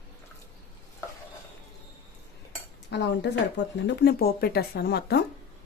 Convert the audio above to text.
అలా ఉంటే సరిపోతుందండి. ఇప్పుడు నేను పోపు పెట్టేస్తాను మొత్తం.